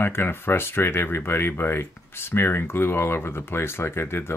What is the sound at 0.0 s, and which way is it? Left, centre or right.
Speech, left.